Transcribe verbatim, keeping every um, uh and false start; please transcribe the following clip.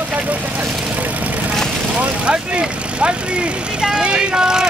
Každý, každý!